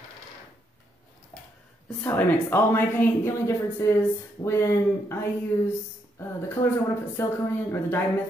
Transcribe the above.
This is how I mix all my paint. The only difference is when I use the colors I want to put silicone in, or the